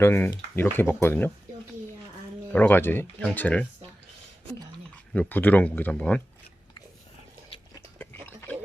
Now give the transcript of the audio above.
이렇게 먹거든요. 여러 가지 향채를. 요 부드러운 고기도 한번.